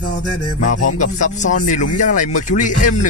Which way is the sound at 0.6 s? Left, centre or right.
Left.